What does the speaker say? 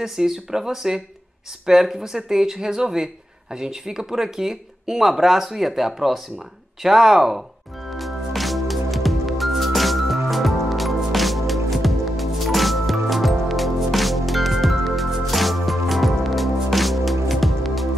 Exercício para você. Espero que você tente resolver. A gente fica por aqui. Um abraço e até a próxima. Tchau!